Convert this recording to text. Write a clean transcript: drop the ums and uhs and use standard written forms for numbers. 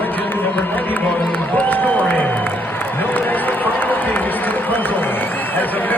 Legend number 91, Butch Goring, known as the final piece to the puzzle. As